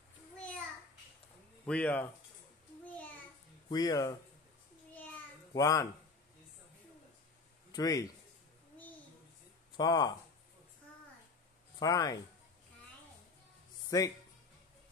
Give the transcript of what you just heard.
Where? We are. Where? We are. Where? 1, 3, 4, 5, 6.